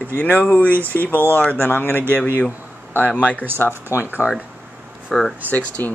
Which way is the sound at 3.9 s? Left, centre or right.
Left.